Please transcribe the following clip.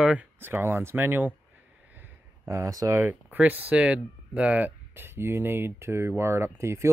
Skyline's manual. So Chris said that you need to wire it up to your fuel.